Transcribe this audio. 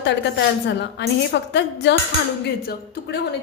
तडका तयार झाला आणि हे फक्त जस्ट हलवून घ्यायचं, तुकडे होणे.